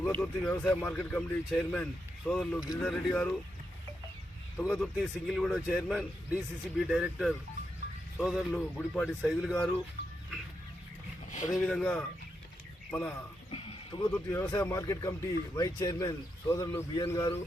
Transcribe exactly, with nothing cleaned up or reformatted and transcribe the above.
తుంగతుర్తి వ్యవసాయ market committee chairman సోదరులు గిరిధర్ రెడ్డి గారు, Thungathurthi single window chairman, D C C B director సోదరులు గుడిపాటి సైదులు గారు, అదేవిధంగా మన తుంగతుర్తి వ్యవసాయ market committee vice chairman సోదరులు బిఎన్ గారు.